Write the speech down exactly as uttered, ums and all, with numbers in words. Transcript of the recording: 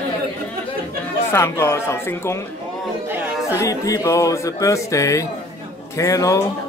三個壽星公，three people's birthday, Carol.